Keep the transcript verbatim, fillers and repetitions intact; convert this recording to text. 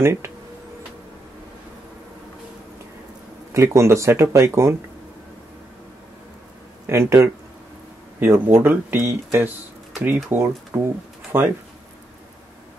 It. Click on the setup icon, enter your model T S three four two five.